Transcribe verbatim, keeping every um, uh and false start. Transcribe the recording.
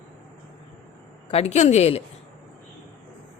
കടിക്കൊന്നും ചെയ്യല്.